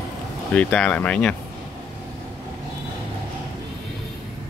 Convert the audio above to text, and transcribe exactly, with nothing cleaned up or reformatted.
Restart lại máy nha.